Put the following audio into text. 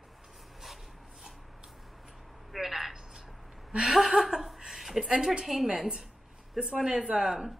Very nice. It's entertainment. This one is